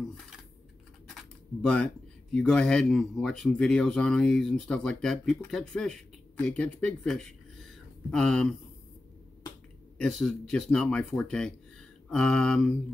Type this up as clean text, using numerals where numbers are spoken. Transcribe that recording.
But if you go ahead and watch some videos on these and stuff like that, people catch fish. They catch big fish. This is just not my forte.